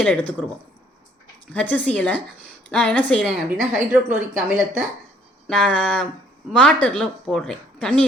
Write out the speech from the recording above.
எடுத்துக்கிடுவோம். HCl நான் என்ன செய்கிறேன் அப்படின்னா ஹைட்ரோகுளோரிக் அமிலத்தை நான் வாட்டரில் போடுறேன். தண்ணி.